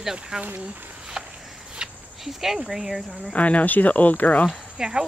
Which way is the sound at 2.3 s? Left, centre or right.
Centre.